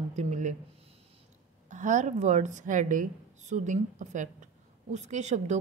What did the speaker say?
मिले। Her words had a soothing effect. उसके शब्दों।